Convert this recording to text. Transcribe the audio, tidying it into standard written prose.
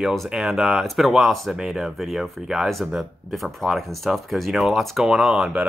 And it's been a while since I made a video for you guys of the different products and stuff because, you know, a lot's going on. But